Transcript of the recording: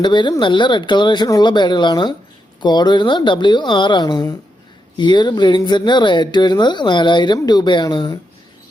രണ്ടുപേരും നല്ല red colouration ഉള്ള ബേഡുകളാണ്. കോഡ് വരുന്നത് WR ആണ്. ഈ ഒരു ബ്രീഡിംഗ് സെറ്റിന് റേറ്റ് വരുന്നത് 4000 രൂപയാണ്.